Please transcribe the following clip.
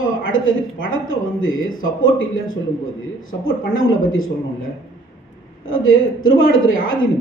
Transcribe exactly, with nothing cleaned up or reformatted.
அடுத்தது படத்தை வந்து சப்போர்ட் இல்லைன்னு சொல்லும்போது சப்போர்ட் பண்ணவங்கள பற்றி சொல்லணும்ல. அதாவது திருவாடுதுறை ஆதீனம்.